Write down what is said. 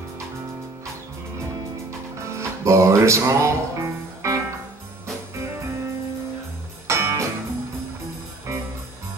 But it's home.